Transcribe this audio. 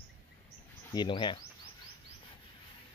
Nhìn đúng hả?